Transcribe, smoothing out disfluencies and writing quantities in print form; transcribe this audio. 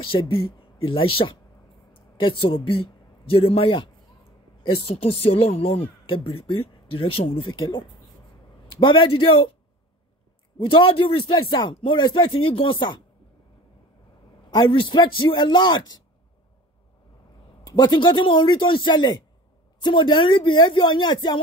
Pàṣẹ bíi Elisha, kẹ́ sọ̀rọ̀ bíi Jeremiah, ẹ sunkún sí Ọlọ́run lọ́rùn, kẹ́ béèrè pé direction wo ló fẹ́ kẹ́ lọ. Bàbá, ẹ dìde o. With all due respect, sir, mo respect yín gan, sir. I respect you a lot, but nǹkan tí mo ń rí tó ń ṣẹlẹ̀, tí mo dẹ̀ ń rí behaviour yín àti àwọn.